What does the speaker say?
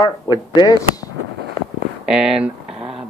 With this, and